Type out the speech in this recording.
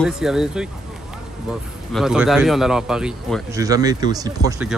S'il y avait des trucs. Bof. La Tour Eiffel. En allant à Paris. Ouais, j'ai jamais été aussi proche, les gars.